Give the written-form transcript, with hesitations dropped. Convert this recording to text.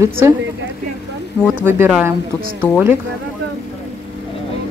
Улице. Вот выбираем тут столик.